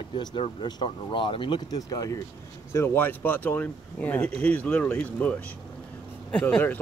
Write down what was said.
Like this, they're starting to rot. I mean, look at this guy here. See the white spots on him? Yeah. I mean, he's literally, he's mush. So it's